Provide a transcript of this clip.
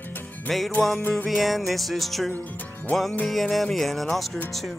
Made one movie and this is true. Won me an Emmy and an Oscar too.